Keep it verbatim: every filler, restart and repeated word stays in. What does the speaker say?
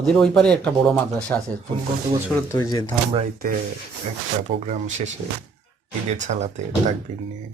নদীর ওই পারে একটা বড় মাদ্রাসা আছে। গত বছর তো ওই যে ধামরাইতে একটা প্রোগ্রাম শেষে ঈদের সালাতে তাকবীর নিয়ে।